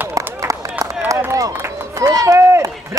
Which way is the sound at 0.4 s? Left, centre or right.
Right.